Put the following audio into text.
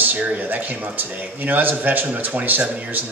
Syria. That came up today. You know, as a veteran of 27 years in